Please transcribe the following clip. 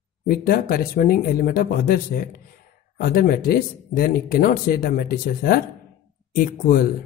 with the corresponding element of other set, other matrix, then you cannot say the matrices are equal.